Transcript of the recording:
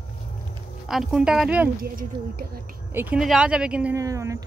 আর কোনটা কাটবে? এইখানে যাওয়া যাবে, কিন্তু এখানে অনেকটা।